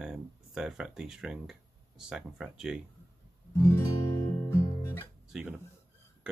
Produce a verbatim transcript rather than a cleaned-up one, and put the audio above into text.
Um, third fret D string, second fret G. So you're gonna